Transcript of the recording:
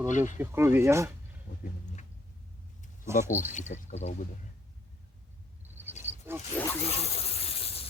Королевських кровей, а? Вот именно. Судаковський, я б сказав би даже.